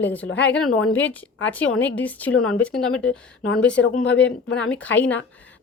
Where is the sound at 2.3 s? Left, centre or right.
Left.